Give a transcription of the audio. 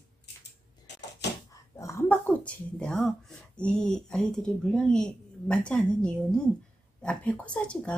함박꽃인데요. 이 아이들이 물량이 많지 않은 이유는 앞에 코사지가